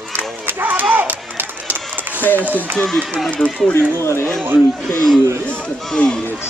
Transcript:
Pass intended for number 41, Andrew Kaywood. Incomplete. It's